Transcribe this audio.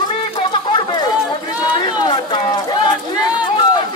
তুমি কত করবে?